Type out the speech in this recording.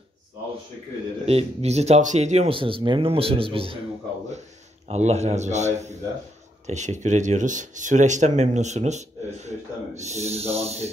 Sağ ol, teşekkür ederiz. Bizi tavsiye ediyor musunuz? Memnun musunuz bizi? Çok memnun kaldık. Allah razı olsun. Gayet güzel. Teşekkür ediyoruz. Süreçten memnunsunuz. Evet, süreçten memnun. İstediğimiz zaman.